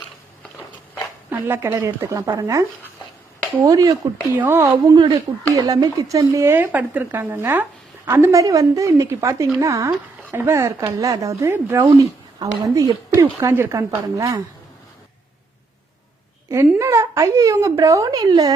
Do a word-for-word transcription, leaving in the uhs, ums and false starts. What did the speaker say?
நல்லா கிளறி எடுத்துக்கலாம். பாருங்க, ஓரியோ குட்டியும் அவங்களுடைய குட்டி எல்லாமே கிச்சன்லயே படுத்திருக்காங்கங்க. அந்த மாதிரி வந்து இன்னைக்கு பார்த்தீங்கன்னா இவ இருக்கால்ல, அதாவது ப்ரௌனி, அவ வந்து எப்படி உட்காந்துருக்கான்னு பாருங்களேன். என்னடா ஐயோ, இவங்க ப்ரௌனி இல்லை.